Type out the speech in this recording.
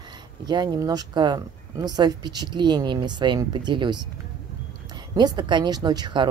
Я немножко, ну, своими впечатлениями своими поделюсь. Место, конечно, очень хорошее.